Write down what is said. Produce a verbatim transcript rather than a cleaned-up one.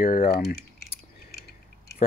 Your um, for